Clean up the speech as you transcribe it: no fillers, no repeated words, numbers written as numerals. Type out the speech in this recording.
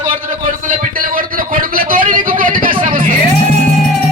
కొడుతున్న కొడుకుల బిడ్డలు కొడుతున్న కొడుకులతో నీకు కోటి కష్టం వస్తుంది.